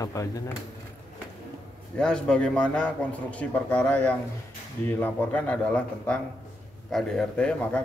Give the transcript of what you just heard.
Apa aja, Nan? Ya, sebagaimana konstruksi perkara yang dilaporkan adalah tentang KDRT, maka